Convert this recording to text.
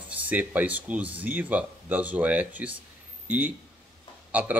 Cepa exclusiva da Zoetis e através